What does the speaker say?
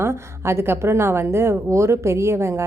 அதுக்கப்புறம் நான் வந்து ஒரு பெரிய வெங்காயம்.